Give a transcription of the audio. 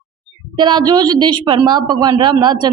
ત્યારે આજરોજ દેશભરમાં ભગવાન રામના.